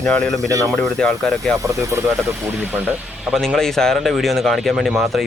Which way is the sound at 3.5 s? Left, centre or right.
Centre.